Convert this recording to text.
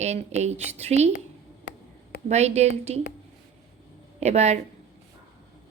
NH3 by del T. এবার।